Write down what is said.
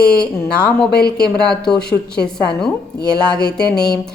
నా మొబైల్ కెమెరాతో షూట్ చేశాను. ఎలాగైతేనే.